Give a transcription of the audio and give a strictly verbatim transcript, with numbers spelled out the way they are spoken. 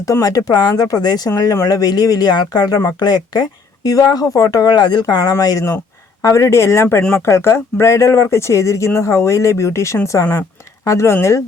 മറ്റ് പ്രാന്തപ്രദേശങ്ങളിലുമുള്ള വലിയ വലിയ ആൾക്കാരുടെ മക്കളെയൊക്കെ വിവാഹ ഫോട്ടോകൾ അതിൽ കാണാമായിരുന്നു. അവരുടെ എല്ലാം പെൺമക്കൾക്ക് ബ്രൈഡൽ വർക്ക് ചെയ്തിരിക്കുന്നത് ഹൗവയിലെ ബ്യൂട്ടീഷ്യൻസാണ്. അതിലൊന്നിൽ.